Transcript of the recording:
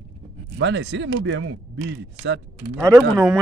Bane siri mubi emu, 2, 3, 4. Ate guno.